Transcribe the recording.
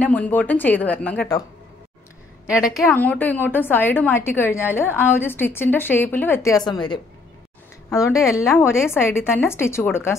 മുൻപോട്ടും ചെയ്തു വരണം കേട്ടോ. ഇടയ്ക്ക് അങ്ങോട്ടും ഇങ്ങോട്ടും സൈഡ് മാറ്റി കഴിഞ്ഞാൽ ആ ഒരു സ്റ്റിച്ചിന്റെ ഷേപ്പിൽ വ്യത്യാസം വരും. അതുകൊണ്ട് എല്ലാം ഒരേ സൈഡിൽ തന്നെ സ്റ്റിച്ച് കൊടുക്കാൻ.